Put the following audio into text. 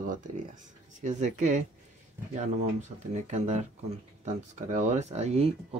Baterías. Así es de que ya no vamos a tener que andar con tantos cargadores. Allí.